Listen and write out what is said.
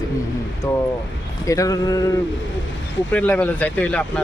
তো এটার উপরের লেভেলে যাইতে হইলে আপনার।